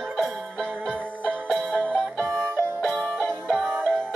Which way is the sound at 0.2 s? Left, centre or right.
Centre.